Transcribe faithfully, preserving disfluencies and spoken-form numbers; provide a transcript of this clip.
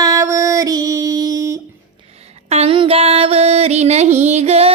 अंगावरी, अंगावरी नाही ग.